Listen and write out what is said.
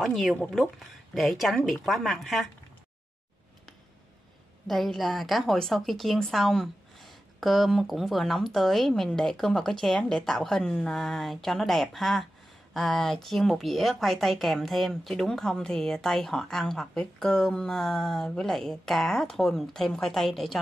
Nhiều một lúc để tránh bị quá mặn ha. Đây là cá hồi sau khi chiên xong, cơm cũng vừa nóng tới, mình để cơm vào cái chén để tạo hình cho nó đẹp ha. Chiên một dĩa khoai tây kèm thêm, chứ đúng không thì Tây họ ăn hoặc với cơm với lại cá thôi, mình thêm khoai tây để cho.